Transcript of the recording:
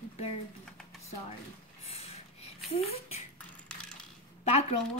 Burby, sorry. Batgirl.